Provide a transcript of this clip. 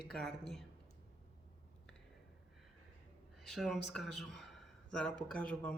Лікарні. Що я вам скажу? Зараз покажу вам.